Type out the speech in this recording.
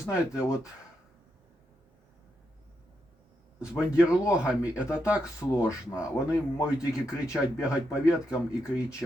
Знаєте, от з бандерлогами это так сложно. Вони можуть тільки кричать, бегать по веткам і кричать.